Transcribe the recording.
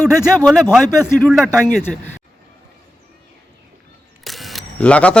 উঠেছে বলে ভয় পেয়ে শিডিউলটা টাঙিয়েছে। লাগাতার।